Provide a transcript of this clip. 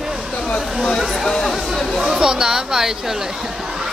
放蛋快啲出嚟！